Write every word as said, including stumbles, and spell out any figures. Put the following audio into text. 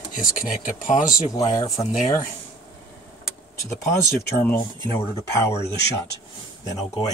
Is connect a positive wire from there to the positive terminal in order to power the shunt. Then I'll go